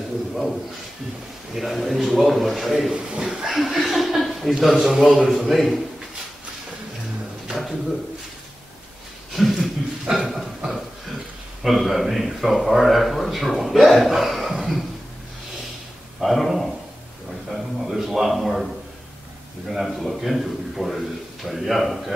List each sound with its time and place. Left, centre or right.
0.3 s a man's voice: centre
2.9 s speech: right
3.3 s a man's voice: centre
9.3 s a sound: centre
10.1 s a man's voice: centre
16.2 s a man's voice: centre
19.7 s a man's voice: centre